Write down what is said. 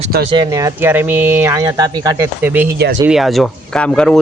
મસ્ત છે ને અત્યારે મેં અહીંયા તાપી કાંઠે જ તે બેસી ગયા છીએ. આ જો કામ કરવું.